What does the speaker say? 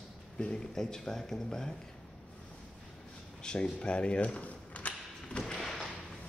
Big HVAC in the back. Show you the patio.